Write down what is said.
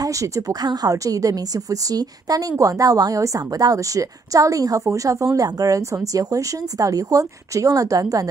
开始就不看好这一对明星夫妻，但令广大网友想不到的是，赵丽颖和冯绍峰两个人从结婚生子到离婚，只用了短短的。